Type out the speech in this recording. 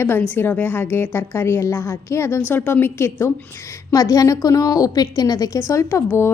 ಬನ್ಸಿ ರವೆ ಹಾಗೆ ತರಕಾರಿ ಎಲ್ಲ ಹಾಕಿ ಅದೊಂದು ಸ್ವಲ್ಪ ಮಿಕ್ಕಿತ್ತು. ಮಧ್ಯಾಹ್ನಕ್ಕೂ ಉಪ್ಪಿಟ್ಟು ತಿನ್ನೋದಕ್ಕೆ ಸ್ವಲ್ಪ.